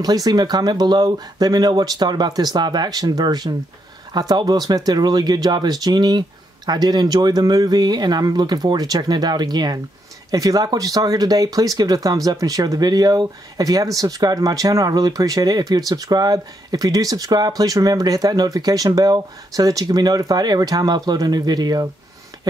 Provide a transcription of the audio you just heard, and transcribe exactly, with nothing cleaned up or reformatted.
Please leave me a comment below. Let me know what you thought about this live action version. I thought Will Smith did a really good job as Genie. I did enjoy the movie, and I'm looking forward to checking it out again. If you like what you saw here today, please give it a thumbs up and share the video. If you haven't subscribed to my channel, I really appreciate it if you would subscribe. If you do subscribe, please remember to hit that notification bell so that you can be notified every time I upload a new video.